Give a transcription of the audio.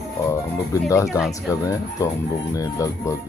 और हम लोग बिंदास डांस कर रहे हैं। तो हम लोग ने लगभग